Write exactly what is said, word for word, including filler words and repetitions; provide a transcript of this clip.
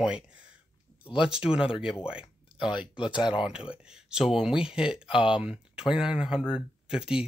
Point, let's do another giveaway. Like, let's add on to it. So when we hit um, twenty-nine hundred fifty.